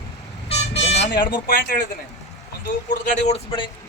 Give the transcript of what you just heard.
ನಾನು 2-3 ಪಾಯಿಂಟ್ ಹೇಳಿದ್ದೇನೆ. ಒಂದು, ಕುಡ್ದು ಗಾಡಿ ಓಡಿಸ್ಬೇಡಿ.